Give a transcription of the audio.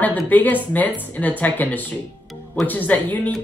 One of the biggest myths in the tech industry, which is that you need